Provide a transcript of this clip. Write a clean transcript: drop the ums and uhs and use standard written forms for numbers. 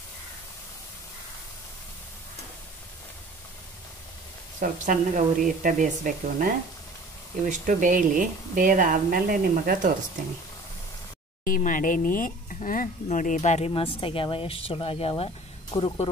ಸ್ವಲ್ಪ ಸಣ್ಣಗೆ ಉರಿ ಇಟ್ಟ ಬೇಯಿಸ್ಬೇಕು ಇವನ್ನ. ಇವಿಷ್ಟು ಬೇಯಲಿ, ಬೇಯ್ದಾದ್ಮೇಲೆ ನಿಮಗೆ ತೋರಿಸ್ತೀನಿ. ಈ ಮಾಡೇನಿ. ಹಾಂ ನೋಡಿ, ಭಾರಿ ಮಸ್ತ್ ಆಗ್ಯಾವ, ಎಷ್ಟು ಚಲೋ ಆಗ್ಯಾವ, ಕುರು ಕುರು.